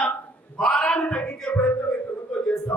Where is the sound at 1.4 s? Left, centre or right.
Left.